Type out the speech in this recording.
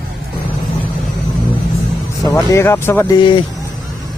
สวัสดีครับ สวัสดี